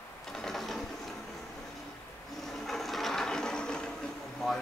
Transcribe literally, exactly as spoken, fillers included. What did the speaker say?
Und mal.